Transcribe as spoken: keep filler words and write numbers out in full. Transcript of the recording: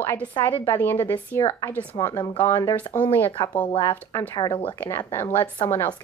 I decided by the end of this year, I just want them gone. There's only a couple left. I'm tired of looking at them. Let someone else